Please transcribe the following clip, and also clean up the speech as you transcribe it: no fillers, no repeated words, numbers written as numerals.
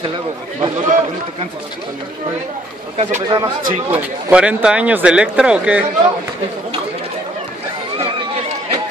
Ese lado, güey. El otro, para que no te canses. ¿Alcanzo a pesar más? Sí, güey. ¿40 años de Elektra o qué?